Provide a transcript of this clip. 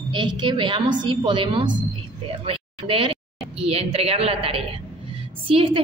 es que veamos si podemos responder y entregar la tarea. Si este